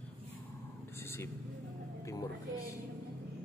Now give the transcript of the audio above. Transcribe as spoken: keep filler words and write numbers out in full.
Di sisi timur guys.